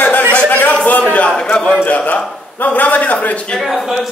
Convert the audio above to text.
Tá gravando já, tá? Não, grava aqui na frente. Aqui.